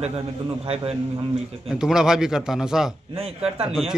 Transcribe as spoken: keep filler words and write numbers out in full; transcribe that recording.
घर में दोनों भाई बहन हम मिलके पहनते। तुम्हारा भाई भी करता नशा? नहीं करता नहीं है।